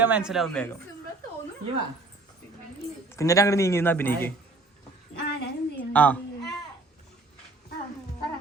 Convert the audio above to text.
മനസ്സിലാവും വേഗം. കുഞ്ഞാറ്റ അങ്ങോട്ട് നീങ്ങി നിന്ന് അഭിനയിക്കേ. ആ.